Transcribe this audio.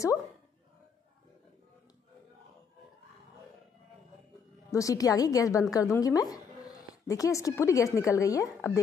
दो सीटी आ गई, गैस बंद कर दूंगी मैं। देखिए इसकी पूरी गैस निकल गई है। अब।